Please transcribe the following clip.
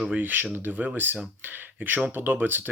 Ви їх ще не дивилися. Якщо вам подобається те,